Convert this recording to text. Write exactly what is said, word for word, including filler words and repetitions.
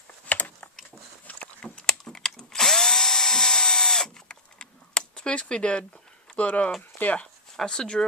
It's basically dead, but uh, yeah, that's the drill.